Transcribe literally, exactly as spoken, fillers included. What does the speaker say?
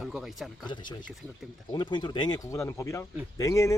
결과가 있지 않을까 부자 되셔야죠. 그렇게 생각됩니다. 오늘 포인트로 냉해 구분하는 법이랑 응. 냉해는.